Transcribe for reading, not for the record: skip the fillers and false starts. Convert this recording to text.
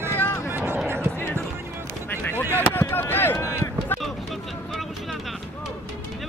オッケーオッケーオッケー。